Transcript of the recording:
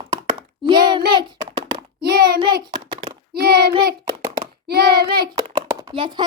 Yemek. Yemek. Yemek. Yemek. Yeter.